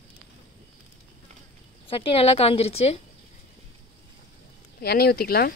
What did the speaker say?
சட்டி நல்லா காஞ்சிருச்சு. எண்ணெய் ஊற்றிக்கலாம்.